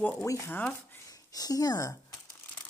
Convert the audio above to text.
What we have here.